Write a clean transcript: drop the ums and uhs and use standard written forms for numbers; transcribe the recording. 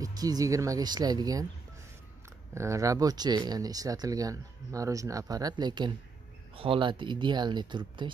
220 ga ishlaydigan рабочий, ya'ni ishlatilgan мороженое apparat, lekin holati идеальный turibdi.